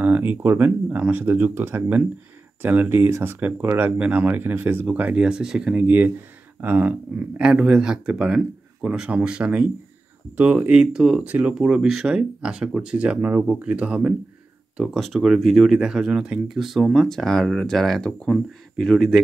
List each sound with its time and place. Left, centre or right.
0.0 s speech: right
10.7 s speech: centre
11.2 s speech: centre
15.1 s speech: centre